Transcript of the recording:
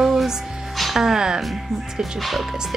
Let's get you focused.